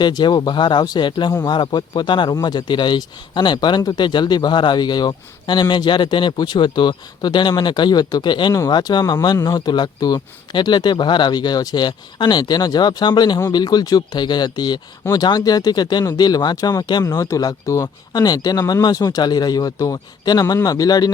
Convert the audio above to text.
તે જેવો બહાર આવશે એટલે હું મારા પોતપોતાના રૂમમાં જતી રહીશ. અને પરંતુ તે જલ્દી બહાર આવી ગયો અને મેં જ્યારે તેને પૂછ્યું હતું તો તેણે મને કહ્યું હતું કે એનું વાંચવામાં મન નહોતું લાગતું એટલે તે બહાર આવી ગયો છે. અને તેનો જવાબ સાંભળીને હું બિલકુલ ચૂપ થઈ ગઈ હતી. હું જાણતી હતી કે તેનું દિલ વાંચવામાં કેમ નહોતું લાગતું અને તેના મનમાં શું ચાલી રહ્યું હતું. તેના મનમાં બિલાડીના.